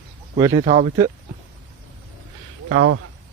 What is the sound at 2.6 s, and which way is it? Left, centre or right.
Speech, right.